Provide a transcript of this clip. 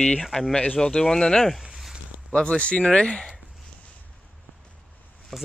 I might as well do one now. Lovely scenery of